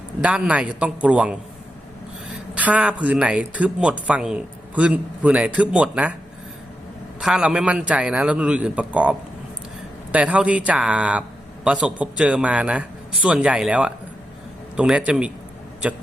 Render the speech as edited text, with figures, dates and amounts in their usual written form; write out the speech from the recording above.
ด้านในจะต้องกลวง ถ้าผืนไหนทึบหมดฝั่งผืนไหนทึบหมดนะ ถ้าเราไม่มั่นใจนะเราดูอื่นประกอบ แต่เท่าที่จะ ประสบพบเจอมานะ ส่วนใหญ่แล้วอะ ตรงนี้จะ